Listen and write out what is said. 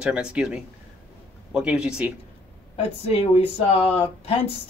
Tournament, excuse me. What games did you see? Let's see. We saw Penn State.